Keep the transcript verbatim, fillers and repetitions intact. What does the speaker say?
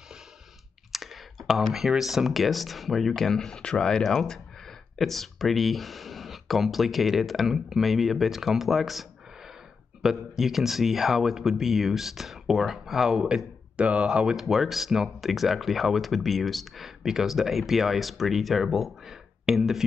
Um, here is some gist where you can try it out. It's pretty complicated and maybe a bit complex, but you can see how it would be used or how it uh, how it works, not exactly how it would be used, because the A P I is pretty terrible. In the future.